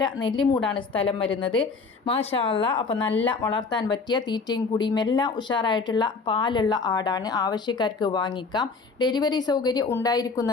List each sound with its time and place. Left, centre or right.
0.3 s speech: centre